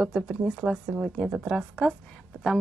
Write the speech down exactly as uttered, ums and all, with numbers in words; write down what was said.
Ты принесла сегодня этот рассказ, потому